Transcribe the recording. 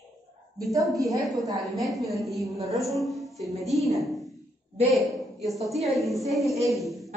بتوجيهات وتعليمات من الايه؟ من الرجل في المدينة. باء، يستطيع الإنسان الآلي.